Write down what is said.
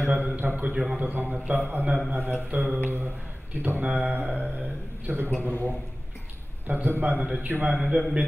པ་ཟིག་འཁྲབ་གོ་རྒྱུ་དབང་དུ་བཏང་ན་ད་ཨ་ན་མ་ན་དེ་དེའི་ཐོག་ན་ཆི་ཟིག་དགོས་ནོ་རེད་གོ། ད་རྫུན་མ་ནི་འདྲ་བཅོས་མ་ནི་འདྲ་མེད།